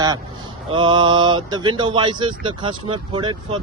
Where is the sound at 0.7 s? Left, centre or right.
Centre.